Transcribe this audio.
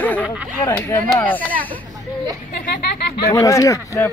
¿Cómo lo hacía?